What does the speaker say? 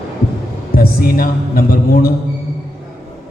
Taseena number 3.